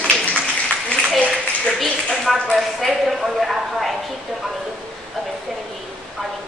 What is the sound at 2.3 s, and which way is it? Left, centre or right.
A woman's voice, centre.